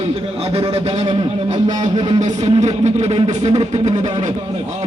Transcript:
അവരുടെ ദാനം അള്ളാഹുവിന്റെ സംതൃപ്തിക്ക് വേണ്ടി സമർപ്പിക്കുന്നതാണ്. ആ.